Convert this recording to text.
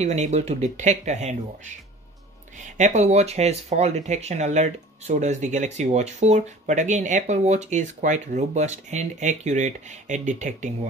Even able to detect a hand wash. Apple Watch has fall detection alert, so does the Galaxy Watch 4, but again Apple Watch is quite robust and accurate at detecting one.